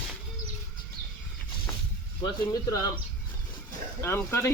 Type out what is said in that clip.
પછી મિત્રો આમ આમ કરી.